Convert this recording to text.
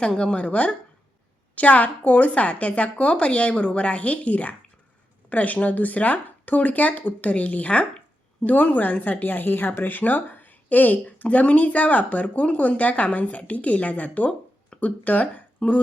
संगमरवर. 4 कोळसा, त्याचा क पर्याय बरोबर आहे हिरा. प्रश्न दुसरा, थोडक्यात उत्तरे लिहा. 2 गुणांसाठी आहे हा प्रश्न. 1. जमिनीचा वापर कोणकोणत्या कामांसाठी केला जातो? उत्तर.